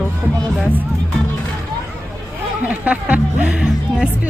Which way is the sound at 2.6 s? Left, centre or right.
Centre.